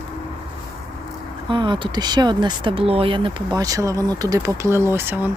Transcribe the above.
А, тут іще одне стебло, я не побачила, воно туди поплилося. Вон.